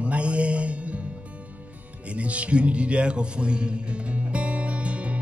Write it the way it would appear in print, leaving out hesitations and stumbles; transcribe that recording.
Mig af, end en skyldig, der går fri.